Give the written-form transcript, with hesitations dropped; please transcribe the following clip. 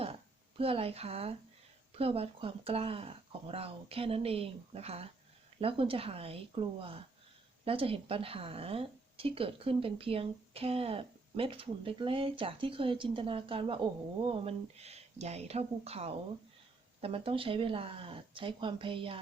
เพื่ออะไรคะ เพื่อวัดความกล้าของเราแค่นั้นเองนะคะ แล้วคุณจะหายกลัว และจะเห็นปัญหาที่เกิดขึ้นเป็นเพียงแค่เม็ดฝุ่นเล็กๆ จากที่เคยจินตนาการว่าโอ้โห มันใหญ่เท่าภูเขา แต่มันต้องใช้เวลาใช้ความพยายาม